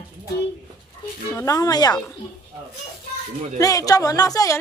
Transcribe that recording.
Nó mà vậy. Lì cho bọn nó sẽ.